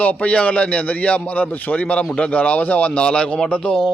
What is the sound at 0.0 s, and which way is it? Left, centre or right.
A man's voice, left.